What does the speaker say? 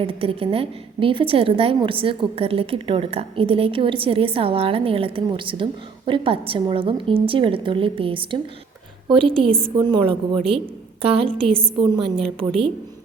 എടുത്തിരിക്കുന്നത്. ബീഫ് ചെറുതായി മുറിച്ച് കുക്കറിലേക്ക് ഇട്ട് കൊടുക്കാം. ഇതിലേക്ക് ഒരു ചെറിയ സവാള നീളത്തിൽ മുറിച്ചതും ഒരു പച്ചമുളകും ഇഞ്ചി വെളുത്തുള്ളി പേസ്റ്റും 1 ടീസ്പൂൺ മുളക് പൊടി, 1/4 ടീസ്പൂൺ മഞ്ഞൾപ്പൊടി,